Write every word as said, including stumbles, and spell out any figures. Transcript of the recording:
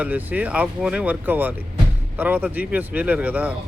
చేసి ఆ ఫోనే వర్క్ అవ్వాలి. తర్వాత జీపీఎస్ వేయలేరు కదా.